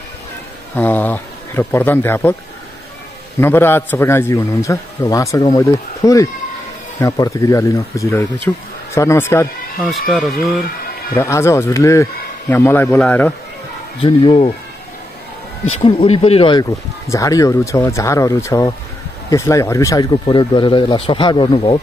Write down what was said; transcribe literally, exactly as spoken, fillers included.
र प्रधानाध्यापक नवराज चपगाईजी हुनुहुन्छ र उहाँसँग मैले थोरै यहाँ प्रतिक्रिया लिन खोजिरहेको छु। सर नमस्कार। नमस्कार हजुर। र आज हजुरले यहाँ मलाई बोलाएर जुन यो स्कुल वरिपरि रहेको झाडीहरू छ, झारहरू छ, यसलाई हर्बिसाइडको प्रयोग गरेर यसलाई सफा गर्नुभयो।